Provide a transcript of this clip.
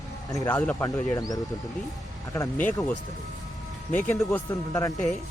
దానికి రాజుల పండుగ చేయడం జరుగుతుంటుంది. అక్కడ మేక కోస్తారు. మేక ఎందుకు కోస్తుంటారంటే